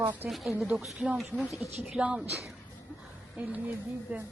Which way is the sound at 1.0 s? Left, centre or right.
Right.